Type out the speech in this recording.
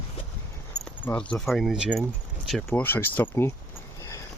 Bardzo fajny dzień, ciepło, 6 stopni.